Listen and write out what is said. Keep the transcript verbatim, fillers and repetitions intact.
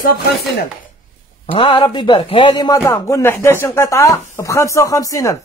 ب خمسين ألف. ها ربي يبارك. هذه مدام قلنا إحداش قطعه ب خمسة وخمسين ألف.